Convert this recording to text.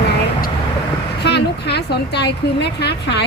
ถ้าลูกค้าสนใจคือแม่ค้าขาย